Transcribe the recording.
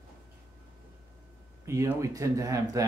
Yeah, we tend to have that.